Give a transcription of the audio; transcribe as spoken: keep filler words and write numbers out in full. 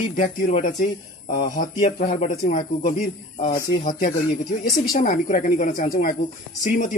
व्यक्तिहरूबाट चाहिँ हतियार प्रहारबाट चाहिँ उहाँको गम्भीर चाहिँ हत्या गरिएको थियो। यसै विषयमा हामी कुराकानी गर्न चाहन्छौँ। उहाँको श्रीमती।